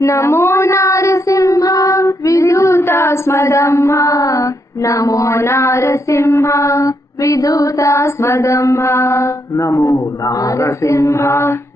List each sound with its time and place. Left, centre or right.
0.0 s child singing: left